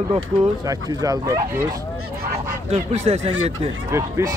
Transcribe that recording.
9 859 41 87. 41.